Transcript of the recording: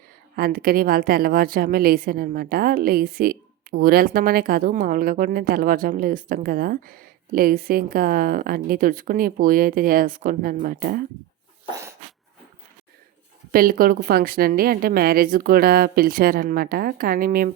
అందుకని ఇవాళ తెల్లవారుజామే లేసాను అనమాట. లేచి ఊరు వెళ్తున్నామనే కాదు, మామూలుగా కూడా నేను తెల్లవారుజాము లేస్తాను కదా. లేచి ఇంకా అన్నీ తుడుచుకుని పూజ అయితే చేసుకుంటున్నాను అనమాట. పెళ్ళి కొడుకు ఫంక్షన్ అండి, అంటే మ్యారేజ్కి కూడా పిలిచారనమాట. కానీ మేము